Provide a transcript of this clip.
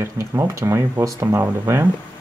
Верхней кнопки мы его останавливаем.